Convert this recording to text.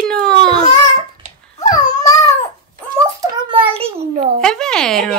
No! Ma un mostro marino. È vero.